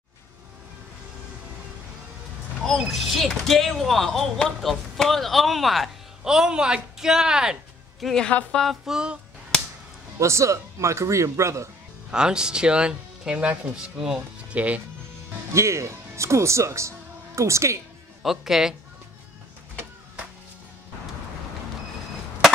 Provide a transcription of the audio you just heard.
Oh shit, Daewon! Oh, what the fuck? Oh my god! Give me a high five, fool. What's up, my Korean brother? I'm just chilling. Came back from school. Okay. Yeah, school sucks. Go skate. Okay.